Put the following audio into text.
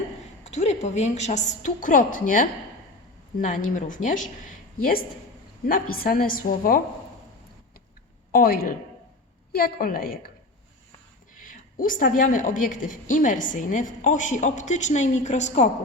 Który powiększa stukrotnie, na nim również jest napisane słowo oil, jak olejek. Ustawiamy obiektyw imersyjny w osi optycznej mikroskopu.